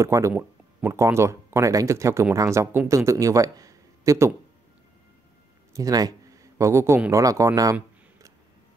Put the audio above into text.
Qua được một con rồi. Con này đánh được theo kiểu một hàng dọc cũng tương tự như vậy. Tiếp tục như thế này. Và cuối cùng đó là con.